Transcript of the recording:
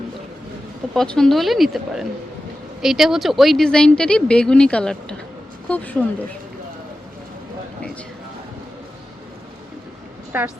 তো পছন্দ হলে নিতে পারেন। এইটা হচ্ছে ওই ডিজাইনটারই বেগুনি কালারটা, খুব সুন্দর। এই যে।